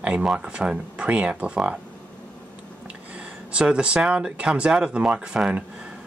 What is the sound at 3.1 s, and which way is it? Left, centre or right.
Speech, centre.